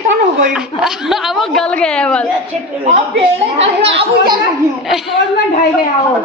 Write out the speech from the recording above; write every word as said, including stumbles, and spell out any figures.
अब वो गल गए हैं बस। अब पेड़।